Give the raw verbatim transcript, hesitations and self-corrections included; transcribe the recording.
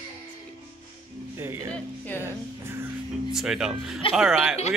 There you go. Yeah. So dumb. All right. We're